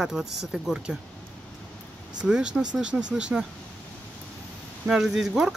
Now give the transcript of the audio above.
Вот с этой горки. Слышно, слышно, слышно. У нас же здесь горка.